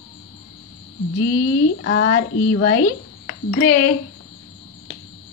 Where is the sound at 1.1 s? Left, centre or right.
Left.